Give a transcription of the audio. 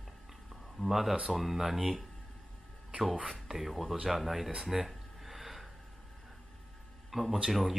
まだそんなに恐怖っていうほどじゃないですね。もちろん。